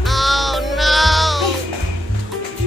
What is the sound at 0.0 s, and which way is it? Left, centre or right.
Music, centre.